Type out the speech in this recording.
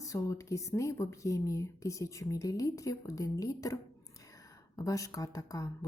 Солодкі сни в об'ємі 1000 мл, 1 літр. Важка така.